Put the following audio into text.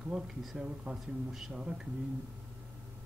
أكبر كيساوي القاسم المشترك بين.